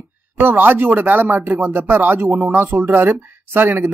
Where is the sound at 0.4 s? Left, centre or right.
Right.